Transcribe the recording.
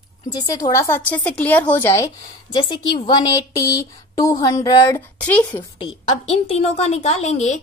जिससे थोड़ा सा अच्छे से क्लियर हो जाए, जैसे कि 180, 200, 350। अब इन तीनों का निकालेंगे।